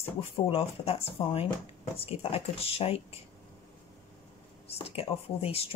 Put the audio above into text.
It will fall off, but that's fine. Let's give that a good shake just to get off all these.